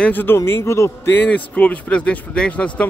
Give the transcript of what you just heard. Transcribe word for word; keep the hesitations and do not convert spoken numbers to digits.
De domingo no Tênis Clube de Presidente Prudente, nós estamos